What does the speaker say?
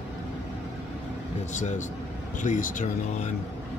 It says, please turn on.